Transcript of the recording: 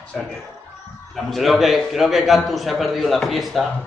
O sea que la música. Creo que Cactus se ha perdido la fiesta.